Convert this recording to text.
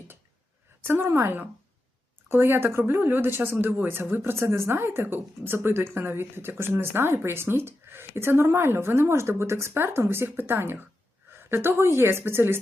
Це нормально. Коли я так роблю, люди часом дивуються: ви про це не знаєте? Запитують мене у відповідь. Я кажу: не знаю, поясніть. І це нормально, ви не можете бути експертом в усіх питаннях. Для того і є спеціалісти.